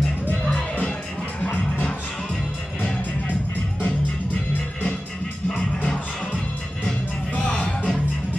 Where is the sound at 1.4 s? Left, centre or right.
Left.